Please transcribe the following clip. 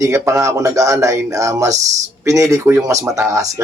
Hindi pa nga ako nag-a-align, mas pinili ko yung mas mataas.